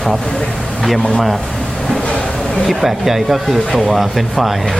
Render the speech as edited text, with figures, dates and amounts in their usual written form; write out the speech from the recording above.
ครับ เยี่ยมมาก ๆ ที่แปลกใจก็คือตัวเฟรนช์ฟรายเนี่ย